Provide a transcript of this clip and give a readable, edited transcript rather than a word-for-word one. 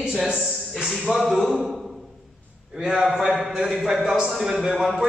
Inches is equal to, we have negative 5,000 divided by 1.